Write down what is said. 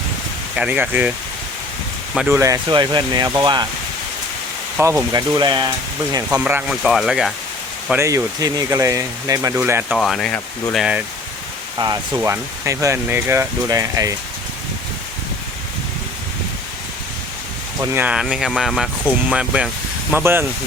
อันนี้ก็คือ มาดูแลช่วยเพื่อนนะครับเพราะว่า พ่อผมก็ดูแลบึงแห่งความรักมาก่อนแล้วก็พอได้อยู่ที่นี่ก็เลยได้มาดูแลต่อนะครับ ดูแล สวนให้เพื่อนนี่ก็ดูแลไอ คนงานนะครับมาคุมมาเบิ่ง